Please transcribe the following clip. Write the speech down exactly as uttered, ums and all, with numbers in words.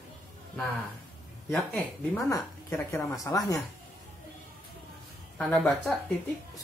Nah, yang E, di mana kira-kira masalahnya? Tanda baca titik.